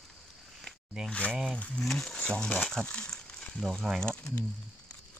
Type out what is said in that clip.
แดงแดง สองดอกครับ ดอกหน่อยเนาะ